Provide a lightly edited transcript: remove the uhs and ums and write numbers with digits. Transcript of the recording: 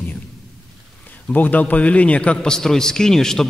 Бог дал повеление, как построить скинию, чтобы